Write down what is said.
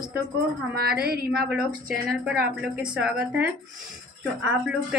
दोस्तों को हमारे रीमा ब्लॉग्स चैनल पर आप लोग के स्वागत है। तो आप लोग।